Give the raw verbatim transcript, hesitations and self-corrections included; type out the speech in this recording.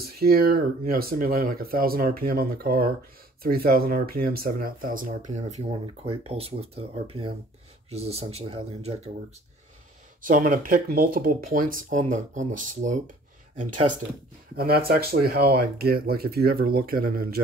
Here, you know, simulating like a thousand R P M on the car, three thousand R P M, seven thousand R P M if you want to equate pulse width to R P M, which is essentially how the injector works. So I'm gonna pick multiple points on the on the slope and test it. And that's actually how I get, like if you ever look at an injector,